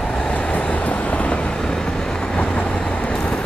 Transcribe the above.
(no speech)